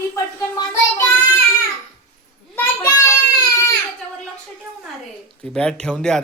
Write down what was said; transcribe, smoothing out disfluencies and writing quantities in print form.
पटकन माणसं म्हणजे किती? पटकन म्हणजे किती त्याच्यावर लक्ष ठेवणार आहे. ती बॅट ठेवून दे.